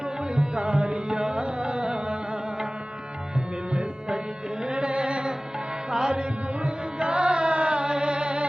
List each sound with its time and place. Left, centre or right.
0.3 s music: centre
3.7 s music: centre